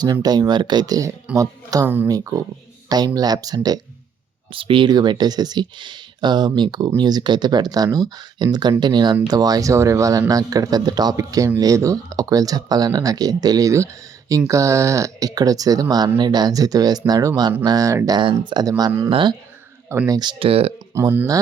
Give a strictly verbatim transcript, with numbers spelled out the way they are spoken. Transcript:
Time వరకు అయితే మొత్తం మీకు టైం ల్యాప్స్ అంటే స్పీడ్గా పెట్టేసేసి మీకు మ్యూజిక్ అయితే పెడతాను. ఎందుకంటే నేను అంత వాయిస్ ఓవర్ ఇవ్వాలన్నా అక్కడ పెద్ద టాపిక్ ఏం లేదు, ఒకవేళ చెప్పాలన్నా నాకేం తెలియదు. ఇంకా ఇక్కడ వచ్చేది మా అన్నయ్య డ్యాన్స్ అయితే వేస్తున్నాడు. మా అన్న డ్యాన్స్ అదే మా అన్న నెక్స్ట్ మొన్న.